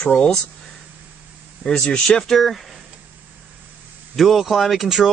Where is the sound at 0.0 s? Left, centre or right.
Centre.